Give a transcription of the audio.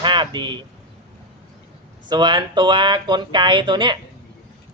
ภาพดี ส่วนตัวกลไกตัวเนี้ย